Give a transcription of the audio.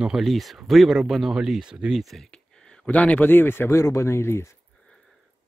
Лісу, вирубаного лісу. Дивіться, який. Куди не подивишся, вирубаний ліс.